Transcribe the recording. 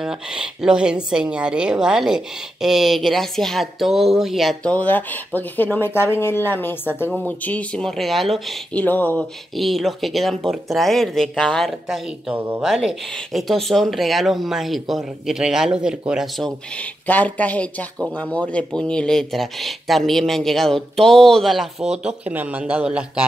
Los enseñaré, ¿vale? Gracias a todos y a todas, porque es que no me caben en la mesa. Tengo muchísimos regalos y los que quedan por traer de cartas y todo, ¿vale? Estos son regalos mágicos, regalos del corazón, cartas hechas con amor de puño y letra. También me han llegado todas las fotos que me han mandado las cartas.